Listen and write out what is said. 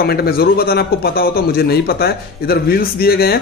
Comment में जरूर बताना, आपको पता हो तो, मुझे नहीं पता है। इधर व्हील्स दिए गए हैं।